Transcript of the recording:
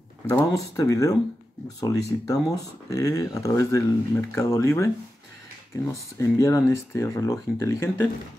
Grabamos este video, solicitamos a través del Mercado Libre que nos enviaran este reloj inteligente.